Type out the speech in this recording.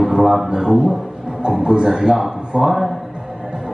Outro lado da rua, como coisa real por fora.